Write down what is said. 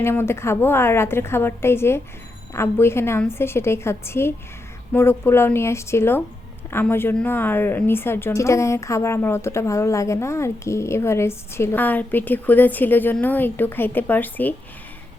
ট্রেনের মধ্যে খাবো। আর রাতের খাবারটাই যে আব্বু এখানে আনছে সেটাই খাচ্ছি। মোরগ পোলাও নিয়ে আসছিল আমার জন্য আর নিসার জন্য। চিটাগাংয়ের খাবার আমার অতটা ভালো লাগে না আর কি, এভারেজ ছিল। আর পেটে ক্ষুধা ছিল জন্য একটু খাইতে পারছি।